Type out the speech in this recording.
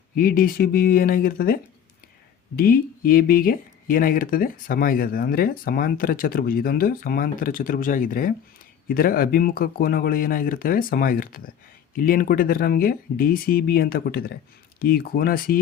ಈ DCBಯು ಏನಾಗಿರ್ತದೆ? DABಗೆ ಏನಾಗಿರ್ತದೆ? ಸಮ ಆಗಿರ್ತದೆ. ಅಂದರೆ ಸಮಾಂತರ ಚತುರ್ಭುಜ, ಇದೊಂದು ಸಮಾಂತರ ಚತುರ್ಭುಜ ಆಗಿದ್ದರೆ ಇದರ ಅಭಿಮುಖ ಕೋನಗಳು ಏನಾಗಿರ್ತವೆ? ಸಮ ಆಗಿರ್ತದೆ. ಇಲ್ಲಿ ಏನು ಕೊಟ್ಟಿದ್ದಾರೆ ನಮಗೆ? DCB ಅಂತ ಕೊಟ್ಟಿದ್ದಾರೆ. ಈ ಕೋನ ಸಿ.